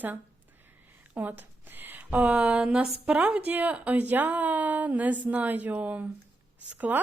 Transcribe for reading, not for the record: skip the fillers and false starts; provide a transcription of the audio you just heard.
От. Насправді я не знаю склад.